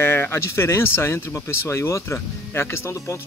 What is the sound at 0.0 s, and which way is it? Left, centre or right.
Speech, left.